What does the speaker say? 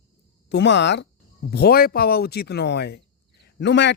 তোমার ভয় পাওয়া উচিত নয়। No.